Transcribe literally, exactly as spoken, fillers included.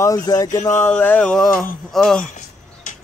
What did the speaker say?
Sé que no debo. Oh.